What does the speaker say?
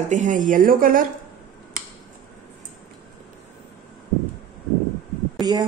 डालते हैं yellow colour. यह।